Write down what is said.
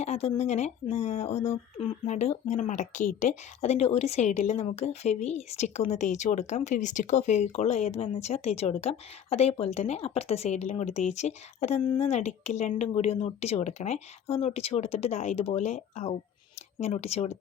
അതൊന്നിങ്ങനെ ഒന്ന് നടു ഇങ്ങനെ മടക്കിയിട്ട് അതിന്റെ ഒരു സൈഡിൽ നമുക്ക് ഫെവി സ്റ്റിക്ക് ഒന്ന് തേച്ച് കൊടുക്കാം. ഫെവി സ്റ്റിക്കോ ഫെവിക്കോളോ ഏത് വേണമെന്ന് വെച്ചാൽ തേച്ച് കൊടുക്കാം. അതേപോലെ തന്നെ അപ്പുറത്തെ സൈഡിലും കൂടി തേച്ച് അതൊന്ന് നടുക്കിൽ രണ്ടും കൂടി ഒന്ന് ഒട്ടിച്ച് കൊടുക്കണേ. അതൊന്ന് ഒട്ടിച്ച് കൊടുത്തിട്ട് ഇതാ ഇതുപോലെ ആവും. ഇങ്ങനെ ഒട്ടിച്ച്.